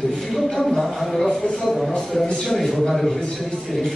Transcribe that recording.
Difficoltà, ma hanno rafforzato la nostra missione di formare professionisti.